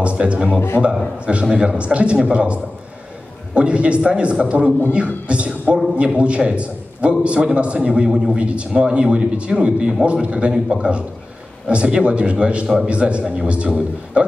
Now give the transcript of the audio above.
5 минут. Ну да, совершенно верно. Скажите мне, пожалуйста, у них есть танец, который у них до сих пор не получается. Вы сегодня на сцене вы его не увидите, но они его репетируют и, может быть, когда-нибудь покажут. Сергей Владимирович говорит, что обязательно они его сделают. Давайте.